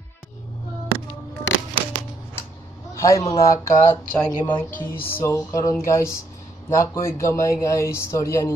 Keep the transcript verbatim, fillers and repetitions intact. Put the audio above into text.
Hi mga ka Changi Monkey. So karon guys, nakoy gamay nga istorya.